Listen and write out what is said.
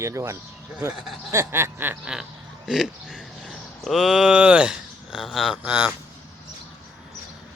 ยืนอยู่หั่น เอ้ย เอา เอา เอา